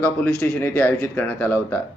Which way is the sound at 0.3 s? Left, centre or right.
Centre.